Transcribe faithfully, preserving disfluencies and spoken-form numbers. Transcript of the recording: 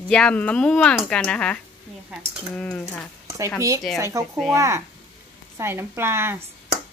ยำมะม่วงกันนะคะ นี่ค่ะ อืมค่ะ ใส่พริก ทำแจ่ว ใส่ข้าวคั่ว ใส่น้ำปลา